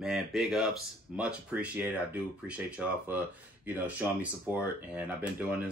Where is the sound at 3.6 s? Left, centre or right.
Centre.